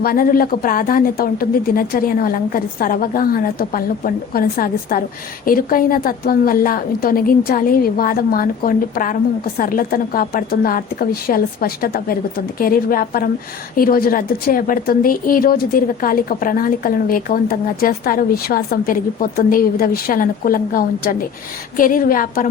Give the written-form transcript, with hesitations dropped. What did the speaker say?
వనరులకు ప్రాధాన్యత ఉంటుంది. దినచర్యను అలంకరిస్తారు. అవగాహనతో పనులు కొనసాగిస్తారు. ఇరుకైన తత్వం వల్ల తొలగించాలి. వివాదం మానుకోండి. ప్రారంభం ఒక సరళతను కాపాడుతుంది. ఆర్థిక విషయాల స్పష్టత పెరుగుతుంది. కెరీర్ వ్యాపారం ఈ రోజు రద్దు చేయబడుతుంది. ఈ రోజు దీర్ఘకాలిక ప్రణాళికలను వేగవంతంగా చేస్తారు. విశ్వాసం పెరిగిపోతుంది. వివిధ విషయాలు అనుకూలంగా ఉంచండి. కెరీర్ వ్యాపారం.